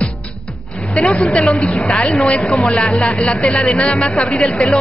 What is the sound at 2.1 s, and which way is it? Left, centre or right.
Speech, left.